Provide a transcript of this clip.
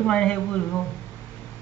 Might have đúng không?